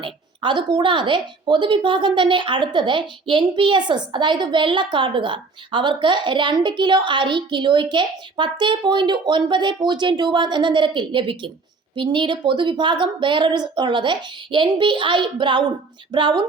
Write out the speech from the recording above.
അതുകൂടാതെ പൊതുവിഭാഗം തന്നെ അടുത്തത് NPSS, അതായത് വെള്ള കാർഡുകാർ, അവർക്ക് 2 കിലോ അരി കിലോയ്ക്ക് 10.90 രൂപ എന്ന നിരക്കിൽ ലഭിക്കും. പിന്നീട് പൊതുവിഭാഗം വേറൊരു ഉള്ളത് NBI brown.